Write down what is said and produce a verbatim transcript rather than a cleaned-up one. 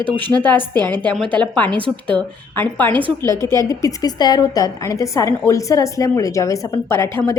उष्णता असते आणि त्यामुळे त्याला पाणी सुटतं आणि पाणी सुटलं की ते अगदी पिचपिच तयार होतात आणि ते सारण ओलसर असल्यामुळे ज्यावेळेस आपण पराठ्यामध्ये.